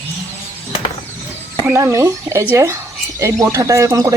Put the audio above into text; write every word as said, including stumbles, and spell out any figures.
এখন আমি এই যে এই বোটাটা এরকম করে।